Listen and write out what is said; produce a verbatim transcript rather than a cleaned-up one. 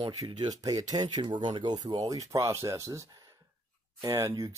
Want you to just pay attention. We're going to go through all these processes, and you